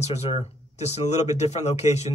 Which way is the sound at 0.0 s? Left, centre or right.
Left.